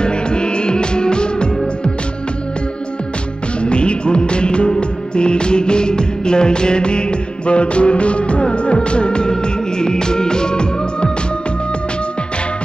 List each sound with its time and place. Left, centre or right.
0.0 s music: left
3.6 s music: left